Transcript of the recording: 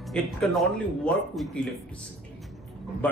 It can only work with electricity. But